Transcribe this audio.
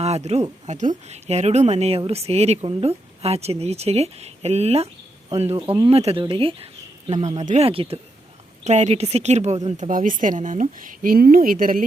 ಆದರೂ ಅದು ಎರಡು ಮನೆಯವರು ಸೇರಿಕೊಂಡು ಆಚೆಯಿಂದ ಈಚೆಗೆ ಎಲ್ಲ ಒಂದು ಒಮ್ಮತದೊಳಗೆ ನಮ್ಮ ಮದುವೆ ಆಗಿತ್ತು. ಕ್ಲಾರಿಟಿ ಸಿಕ್ಕಿರ್ಬೋದು ಅಂತ ಭಾವಿಸ್ತೇನೆ ನಾನು. ಇನ್ನೂ ಇದರಲ್ಲಿ.